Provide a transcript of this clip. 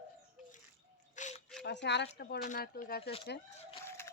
পাশে আর একটা বড় নারকেল গাছ আছে।